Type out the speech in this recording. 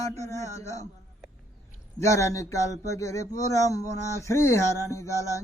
ధరణి కల్పగిరిపురంబున శ్రీహరణి దళ.